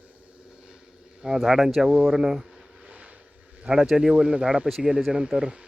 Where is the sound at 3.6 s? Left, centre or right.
Centre.